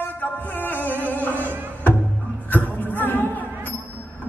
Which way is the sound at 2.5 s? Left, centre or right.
Left.